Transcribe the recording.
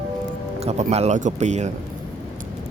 ก็ประมาณ100 กว่าปีแล้ว